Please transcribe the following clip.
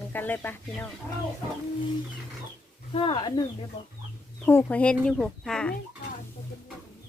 กันเลยปะพี่น้อง ผ้าอันหนึ่งได้บ่ ผู้ขอยเห็นอยู่ผู้ผ้า ผ้าอันก็เป็น